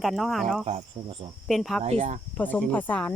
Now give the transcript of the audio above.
กันเนาะค่ะเนาะ ครับส่วนผสม เป็นผักที่ หลายอย่าง ผสมผสาน